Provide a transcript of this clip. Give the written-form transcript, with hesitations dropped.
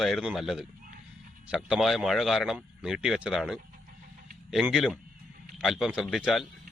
നല്ലത്. ശക്തമായ മഴ കാരണം നീട്ടിവെച്ചതാണ്. എങ്കിലും അല്പം ശ്രദ്ധിച്ചാൽ.